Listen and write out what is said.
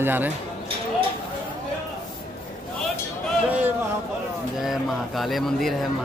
जा रहे हैं। जय महाकाल। ये मंदिर है।